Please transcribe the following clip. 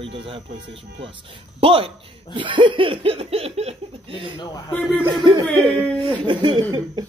He doesn't have PlayStation Plus, but Nigga, no, I have.